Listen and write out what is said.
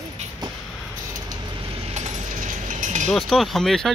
दोस्तों हमेशा।